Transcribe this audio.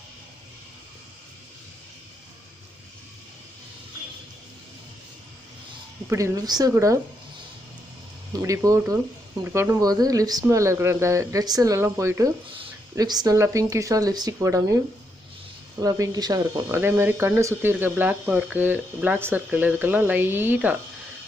இப்படி லிப்ஸை கூட இப்படி போட்டு இப்படி பண்ணும்போது லிப்ஸ் மேலே இருக்கிற அந்த டெட் செல்லெல்லாம் போயிட்டு லிப்ஸ் நல்லா பிங்கிஷாக, லிப்ஸ்டிக் போடாமையும் நல்லா பிங்கிஷாக இருக்கும். அதே மாதிரி கண்ணை சுற்றி இருக்க black mark, black circle இதுக்கெல்லாம் லைட்டாக.